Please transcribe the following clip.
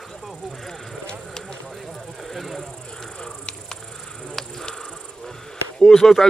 Oh, es läuft.